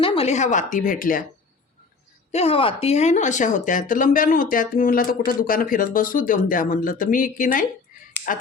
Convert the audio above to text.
नाही, मला ह्या वाती भेटल्या. ते ह्या वाती आहे ना, अशा होत्या, तर लंब्यानं होत्या. तर मी म्हणलं, आता कुठं दुकानं फिरत बसू, देऊन द्या म्हणलं. तर मी की नाही.